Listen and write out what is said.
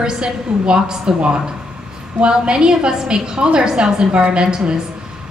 Person who walks the walk. While many of us may call ourselves environmentalists,